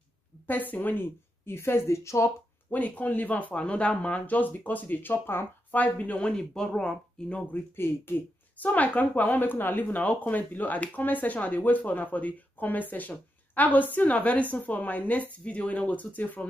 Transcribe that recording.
Person wey e first dey chop, when e come leave am for another man, just because e dey chop am, 5 billion when e borrow am, e no gree pay again. So my correct people, I wan make una leave una own comment below at the comment section. I dey wait for una for the comment section. I go see una very soon for my next video wey no go too take from.